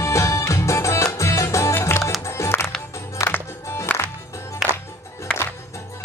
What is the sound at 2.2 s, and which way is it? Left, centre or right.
Music, left.